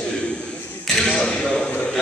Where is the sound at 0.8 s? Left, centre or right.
Centre.